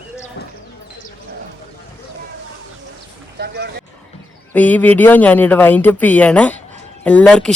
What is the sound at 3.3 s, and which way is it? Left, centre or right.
Speech, right.